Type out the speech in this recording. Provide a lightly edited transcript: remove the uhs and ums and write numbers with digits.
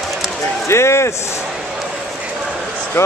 Yes!